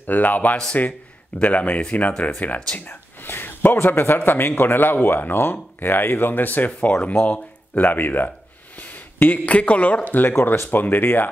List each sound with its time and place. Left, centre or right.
0.0 s speech: left
2.9 s a sound: left
3.7 s a man's voice: left
6.9 s speech: left
10.4 s a man's voice: left